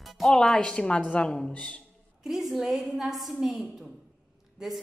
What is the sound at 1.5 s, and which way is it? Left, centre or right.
Speech, left.